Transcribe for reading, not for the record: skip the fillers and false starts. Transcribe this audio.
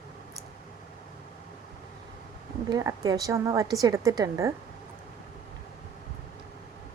എങ്കിലും അത്യാവശ്യം ഒന്ന് വറ്റിച്ചെടുത്തിട്ടുണ്ട്.